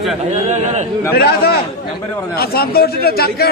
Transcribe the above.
ആ സന്തോഷിന്റെ ചക്ക.